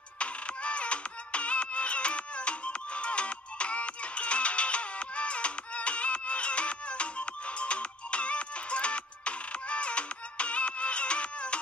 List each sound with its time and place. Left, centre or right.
0.2 s music: left